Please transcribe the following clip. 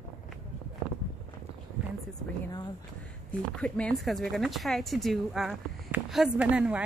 Fence is bringing all the equipment because we're gonna try to do a husband and wife.